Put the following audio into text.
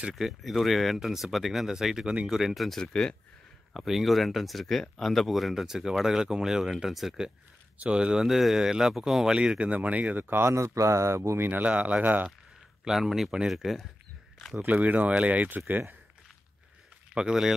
இருக்குது. இது ஒரு என்ட்ரன்ஸ் பார்த்திங்கன்னா இந்த சைட்டுக்கு வந்து இங்கே ஒரு என்ட்ரன்ஸ் இருக்குது, அப்புறம் இங்கே ஒரு என்ட்ரன்ஸ் இருக்குது, அந்த பக்கம் ஒரு என்ட்ரன்ஸ் இருக்குது, வடகிழக்கு மூலையில் ஒரு என்ட்ரன்ஸ் இருக்குது. ஸோ இது வந்து எல்லா பக்கம் வழி இருக்குது இந்த மனை. இது கார்னர் பூமினால அழகாக பிளான் பண்ணி பண்ணியிருக்கு. அதுக்குள்ளே வீடும் வேலையாயிட்டிருக்கு. பக்கத்துல.